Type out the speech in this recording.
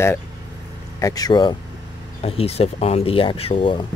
That extra adhesive on the actual